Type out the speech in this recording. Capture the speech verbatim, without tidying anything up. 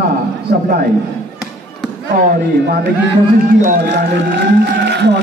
Supply और ये मारने की कोशिश की और लाने।